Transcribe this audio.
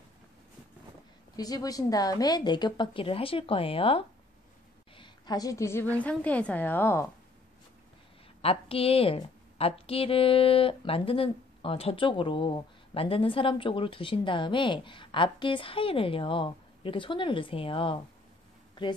뒤집으신 다음에 네 겹 박기를 하실 거예요. 다시 뒤집은 상태에서요. 앞길을 만드는 저쪽으로 만드는 사람 쪽으로 두신 다음에 앞길 사이를요, 이렇게 손을 넣으세요. 그래서